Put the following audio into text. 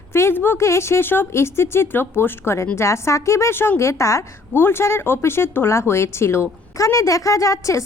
ফেসবুকে সেসব স্থিরচিত্র পোস্ট করেন, যা সাকিবের সঙ্গে তার গুলশানের অফিসে তোলা হয়েছিল। এখানে দেখা যাচ্ছে।